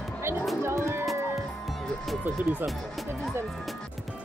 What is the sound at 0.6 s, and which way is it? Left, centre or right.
Speech, right.